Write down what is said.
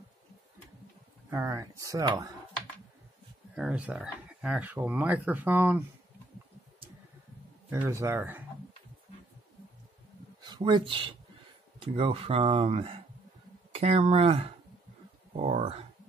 Alright, so there's our actual microphone. There's our switch to go from camera or